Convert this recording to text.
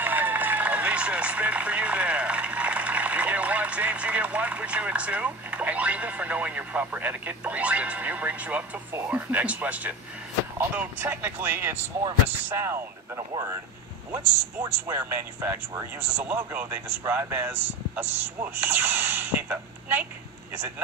Alicia, spin for you there. You get one. James, you get one. Put you at two. And Keitha, for knowing your proper etiquette, three spins for you brings you up to four. Next question. Although technically it's more of a sound than a word, what sportswear manufacturer uses a logo they describe as a swoosh? Keitha. Nike. Is it